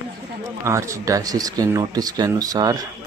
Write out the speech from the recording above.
Archdiocese के notice के अनुसार।